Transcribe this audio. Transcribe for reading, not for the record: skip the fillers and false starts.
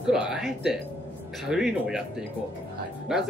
黒はあえて軽いのをやっていこうと。なぜ